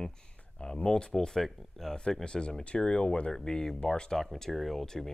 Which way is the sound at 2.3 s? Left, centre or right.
Left.